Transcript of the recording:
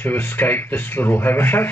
To escape this little habitat.